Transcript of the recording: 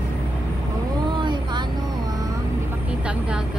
Oy, maano ah, hindi makita ang dagat.